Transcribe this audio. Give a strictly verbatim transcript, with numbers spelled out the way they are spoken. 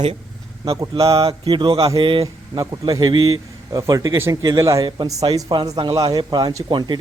आहे ना कुठला कीड रोग आहे ना कुठलं हेवी फर्टिगेशन केलेलं आहे, पण साईज फळांचा चांगला आहे, फळांची क्वांटिटी.